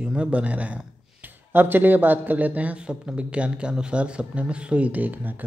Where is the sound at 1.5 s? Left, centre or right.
Right.